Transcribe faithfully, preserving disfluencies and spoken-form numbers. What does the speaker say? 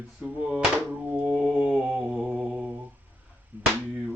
Сварог.